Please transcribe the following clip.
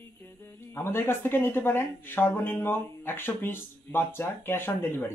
আমাদের কাছ থেকে নিতে পারেন সর্বনিম্ন 100 পিস বাচ্চা cash on delivery.